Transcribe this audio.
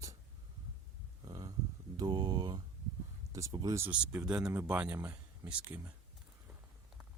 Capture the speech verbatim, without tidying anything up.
До десь поблизу з південними банями міськими.